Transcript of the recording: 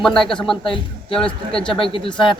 नाही कसं म्हणता येईल? त्यावेळेस ते त्यांच्या बँकेतील सहाय्यक.